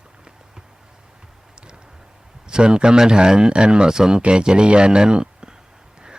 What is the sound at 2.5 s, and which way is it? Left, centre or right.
Speech, right.